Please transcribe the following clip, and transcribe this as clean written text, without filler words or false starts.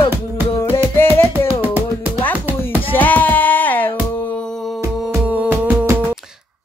Ògùrò rétérété o, Olúwa kú iṣẹ́ o.